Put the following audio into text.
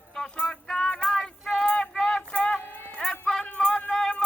তো সরকার আইছে দেশে, এখন মনে।